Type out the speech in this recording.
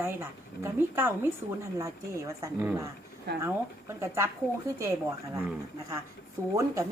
ล่ะก็มีเก้ามีศูนย์หันละเจว่าซั่นเพิ่นว่า ค่ะ เอาเพิ่นก็จับคู่คือเจบอกหั่นล่ะนะคะศูนย์ก็